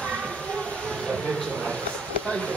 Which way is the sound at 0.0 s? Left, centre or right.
Centre.